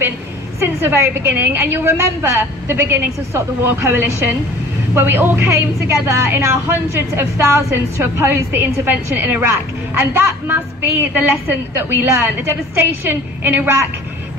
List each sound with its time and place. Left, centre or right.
0.6 s a woman's voice: right
5.4 s a woman's voice: right